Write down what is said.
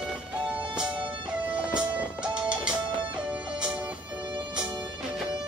(no speech)